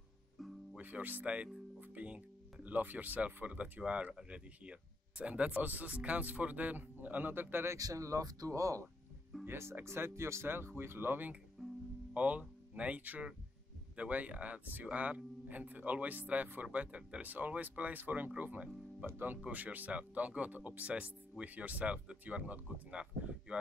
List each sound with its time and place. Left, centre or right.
0.7 s speech: right
7.7 s speech: right
9.4 s speech: right
12.1 s speech: centre